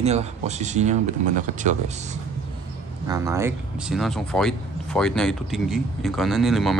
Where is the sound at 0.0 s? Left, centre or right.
Centre.